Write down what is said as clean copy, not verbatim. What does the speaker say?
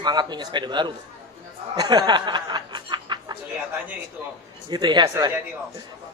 Semangat punya sepeda baru tuh. Kelihatannya itu, Om. Gitu ya, Bisa jadi, Om.